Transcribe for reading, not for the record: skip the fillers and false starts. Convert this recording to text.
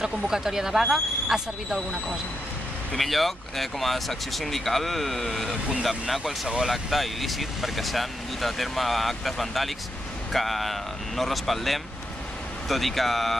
Convocatòria de vaga ha servit d'alguna cosa. En primer lloc, com a secció sindical, condemnar qualsevol acte il·lícit perquè s'han dut a terme actes vandàlics que no respaldem, tot i que